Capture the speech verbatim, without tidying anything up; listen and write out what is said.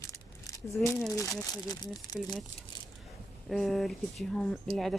زوينة البنات هادو بالنسبة للبنات آه اللي كتجيهم العادة.